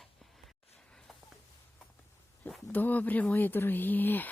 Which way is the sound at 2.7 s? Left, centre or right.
Left.